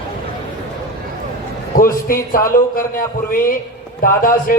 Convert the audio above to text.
कुस्ती चालू करण्यापूर्वी दादा.